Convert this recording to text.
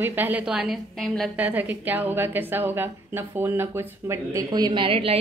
पहले तो आने टाइम लगता था कि क्या होगा कैसा होगा, ना फ़ोन ना कुछ, बट देखो ये मैरिड लाइफ।